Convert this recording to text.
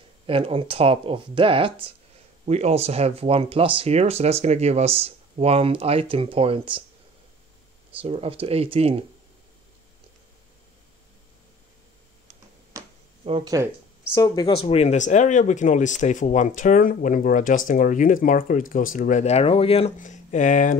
And on top of that, we also have 1 plus here, so that's going to give us 1 item point. So we're up to 18. Okay, so because we're in this area, we can only stay for one turn. When we're adjusting our unit marker, it goes to the red arrow again. And